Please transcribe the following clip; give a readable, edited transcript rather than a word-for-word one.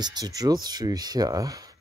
Is to drill through here.